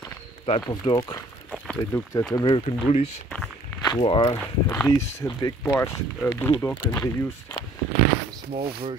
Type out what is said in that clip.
Type of dog. They looked at American bullies, who are at least a big part bulldog, and they used a small version.